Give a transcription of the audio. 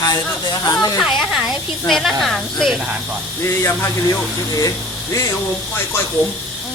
ขายแต่อาหารนี่ ขายอาหาร present อาหารสิ เป็นอาหารก่อน นี่ยำผ้าขี้ริ้วเชฟเอนี่ของผมก้อยก้อยขม